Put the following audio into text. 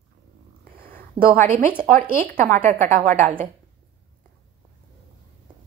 2 हरी मिर्च और 1 टमाटर कटा हुआ डाल दें।